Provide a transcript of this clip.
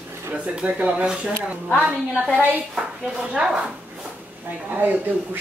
Você dizer que aquela mulher não enxerga não. Ah, menina, peraí, que eu vou já lá. Ah, eu tenho um.